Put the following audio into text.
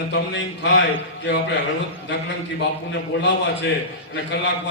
તમને એમ થાય કે આપણે હળવદ નકલંકી બાપુને બોલાવવા છે અને કલાક.